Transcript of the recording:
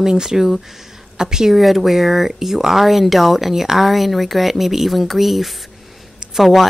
Coming through a period where you are in doubt and you are in regret, maybe even grief for what